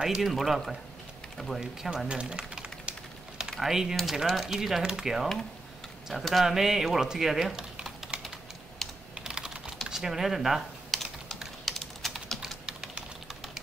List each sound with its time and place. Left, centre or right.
0.0 s speech: centre
1.6 s speech: centre
2.0 s a sound: centre
3.4 s typing: centre
3.9 s speech: centre
6.0 s speech: centre
8.1 s typing: right
9.2 s typing: centre